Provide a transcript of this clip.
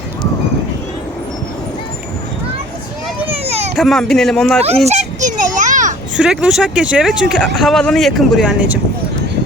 Şuna binelim. Tamam, binelim, onlar inince. Uçak yine ya. Sürekli uçak geçiyor evet, çünkü havaalanı yakın buraya anneciğim.